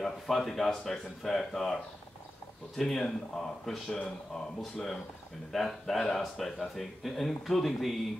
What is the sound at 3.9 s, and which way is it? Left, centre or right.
Speech, left.